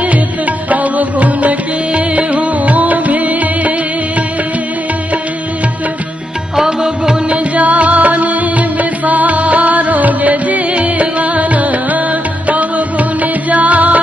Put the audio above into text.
अवगुण की हूँ भीत। अवगुण जानी बिसारोगे जीवन, अवगुण।